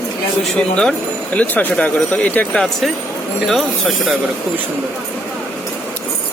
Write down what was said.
খুব সুন্দর, এগুলো 600 টাকা করে। তো এটা একটা আছে, এটাও 600 টাকা করে, খুবই সুন্দর।